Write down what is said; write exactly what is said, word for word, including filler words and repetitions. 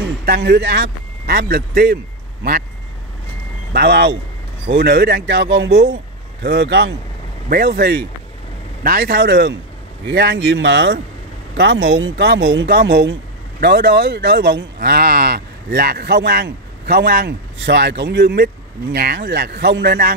Tăng huyết áp, áp lực tim, mạch, bà bầu, phụ nữ đang cho con bú, thừa cân, béo phì, đái tháo đường, gan nhiễm mỡ, có mụn, có mụn, có mụn, đói đói, đói bụng, à, là không ăn, không ăn. Xoài cũng như mít, nhãn là không nên ăn.